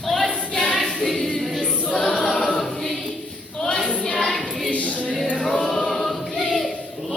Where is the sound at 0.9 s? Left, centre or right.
Centre.